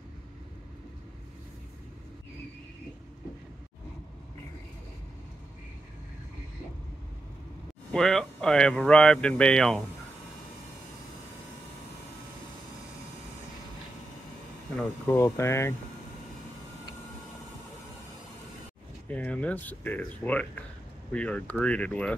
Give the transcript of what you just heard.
Well, I have arrived in Bayonne. Kind of a cool thing. And this is what we are greeted with.